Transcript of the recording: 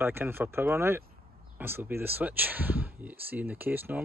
Back in for power now. This will be the switch you see in the case normally.